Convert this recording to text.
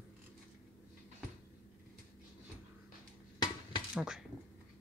Okay.